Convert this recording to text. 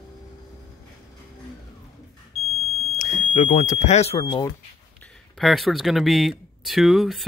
It'll go into password mode. Password is going to be 2,